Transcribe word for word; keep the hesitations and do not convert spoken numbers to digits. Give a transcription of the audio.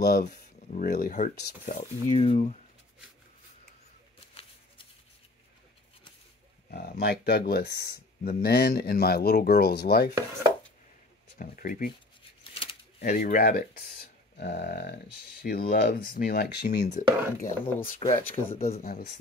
Love Really Hurts Without You. Uh, Mike Douglas, The Men in My Little Girl's Life. It's kind of creepy. Eddie Rabbitt, uh, She Loves Me Like She Means It. Again, a little scratch because it doesn't have a